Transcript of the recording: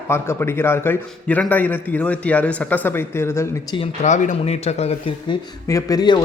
பார்க்கப்படுகிறார்கள். 2026 சட்டசபை தேர்தல் நிச்சயம் திராவிட முன்னேற்ற கழகத்திற்கு மிகப்பெரிய.